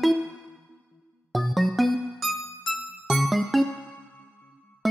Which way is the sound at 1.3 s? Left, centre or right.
Centre.